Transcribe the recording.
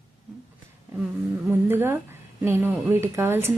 ముందుగా నేను వీటికి కావాల్సిన